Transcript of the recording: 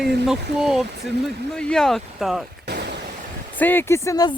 Ну, хлопці, ну як так? Це якісь.